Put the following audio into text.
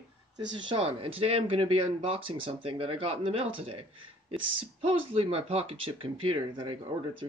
This is Sean, and today I'm going to be unboxing something that I got in the mail today. It's supposedly my PocketCHIP computer that I ordered through.